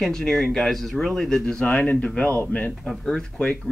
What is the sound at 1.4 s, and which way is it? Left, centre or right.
Speech, left.